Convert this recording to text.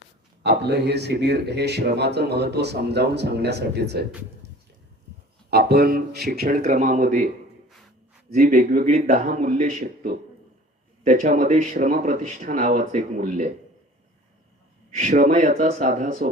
आपलं हे शिबिर हे श्रमाचं महत्त्व समजावून सांगण्यासाठीच आहे. आपण शिक्षणक्रमामध्ये जी वेगवेगळी 10 मूल्ये शिकतो, त्याच्यामध्ये श्रमप्रतिष्ठा नावाचं एक मूल्य आहे. श्रम याचा साधा.